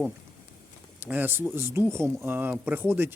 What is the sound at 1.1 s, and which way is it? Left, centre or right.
Speech, right.